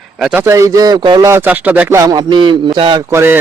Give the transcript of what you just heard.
চাচা, এই যে করলা চাষটা দেখলাম আপনি চা করে।